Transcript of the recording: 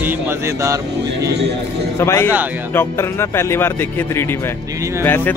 ही मजेदार मूवी थी। तो भाई डॉक्टर ने ना पहली बार देखी है 3D में। 3D में। वैसे।